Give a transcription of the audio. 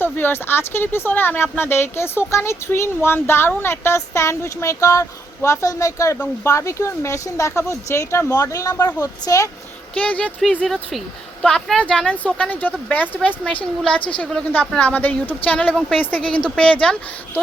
তো ভিউয়ার্স, আজকের এপিসোডে আমি আপনাদেরকে সোকানি 3 in 1 দারুণ একটা sandwich maker, waffle maker এবং বারবিকিউর মেশিন দেখাবো, যেটার মডেল নাম্বার হচ্ছে KJ303। তো আপনারা জানেন সোকানির যত বেস্ট বেস্ট মেশিনগুলো আছে সেগুলো কিন্তু আপনারা আমাদের ইউটিউব চ্যানেল এবং পেজ থেকে কিন্তু পেয়ে যান। তো